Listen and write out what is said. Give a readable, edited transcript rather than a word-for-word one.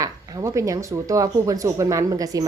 เอาว่าเป็นหยังสู้ต่อ ผู้เพิ่นโชคเพิ่นหมานเพิ่นก็สิ